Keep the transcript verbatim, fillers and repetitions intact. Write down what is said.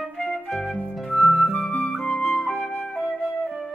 (no speech)